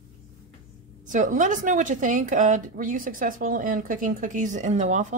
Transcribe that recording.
So let us know what you think. Were you successful in cooking cookies in the waffle?